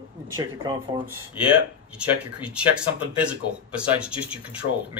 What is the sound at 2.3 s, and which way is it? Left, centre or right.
Speech, centre.